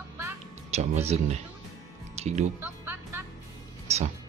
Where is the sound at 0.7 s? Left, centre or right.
Right.